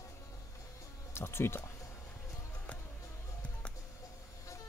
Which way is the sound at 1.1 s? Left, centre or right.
Left.